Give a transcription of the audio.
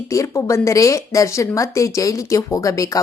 ತೀರ್ಪು ಬಂದರೆ ದರ್ಶನ್ ಮತ್ತೆ ಜೈಲಿಗೆ ಹೋಗಬೇಕಾಗುತ್ತದೆ.